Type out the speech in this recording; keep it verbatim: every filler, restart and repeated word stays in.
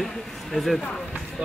Is it?